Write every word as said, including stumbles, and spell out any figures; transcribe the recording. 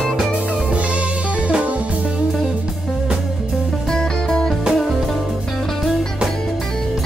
(no speech)